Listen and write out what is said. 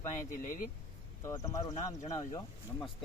પાસેથી લેવી. તો તમારું નામ જણાવજો. નમસ્તે.